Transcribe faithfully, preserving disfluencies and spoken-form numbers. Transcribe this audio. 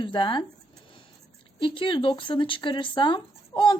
Yüzden iki yüz doksanı çıkarırsam on.